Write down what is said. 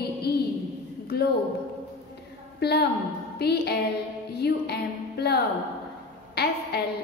E, globe. Plum, P L U M, plum. F L.